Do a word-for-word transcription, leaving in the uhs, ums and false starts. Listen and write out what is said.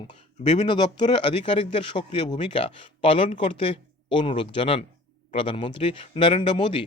বিভিন্ন দপ্তরের আধিকারিকদের সক্রিয় ভূমিকা পালন করতে অনুরোধ জানান। প্রধানমন্ত্রী নরেন্দ্র মোদী।